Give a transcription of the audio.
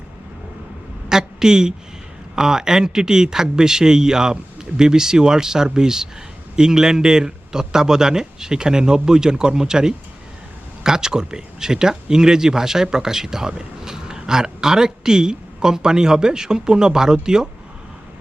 একটি এন্টিটি থাকবে সেই BBC world service ইংল্যান্ডের তত্ত্বাবধানে, সেখানে 90 জন কর্মচারী কাজ করবে, সেটা ইংরেজি ভাষায় প্রকাশিত হবে। আর আরেকটি কোম্পানি হবে সম্পূর্ণ ভারতীয়।